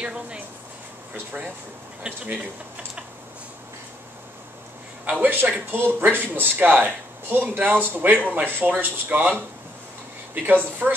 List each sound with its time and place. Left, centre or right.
0.0 s speech: centre
2.0 s speech: right
5.2 s speech: right